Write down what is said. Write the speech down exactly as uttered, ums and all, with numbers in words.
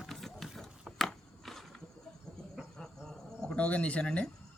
ఒక టోకెన్ తీసానండి.